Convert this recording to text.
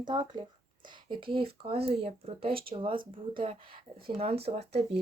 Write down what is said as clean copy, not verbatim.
Пентаклів, який вказує про те, що у вас буде фінансова стабільність.